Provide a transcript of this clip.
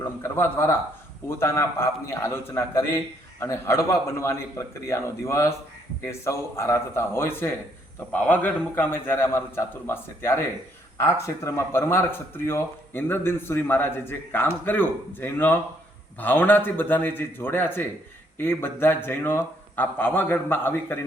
કરવા દ્વારા પોતાના પાપની આલોચના કરી અને હળવા બનવાની પ્રક્રિયાનો દિવસ એ સૌ આરાધતા હોય છે. તો પાવાગઢ મુકામે જ્યારે અમારું ચાતુર્માસ છે ત્યારે આ ક્ષેત્રમાં પરમાર ક્ષત્રિયો ઇન્દ્રદિન સુરી મહારાજે જે કામ કર્યું, જૈનો ભાવનાથી બધાને જે જોડ્યા છે, એ બધા જૈનો આ પાવાગઢમાં આવી કરીને.